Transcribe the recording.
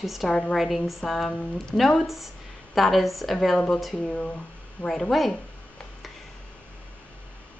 To start writing some notes, that is available to you right away.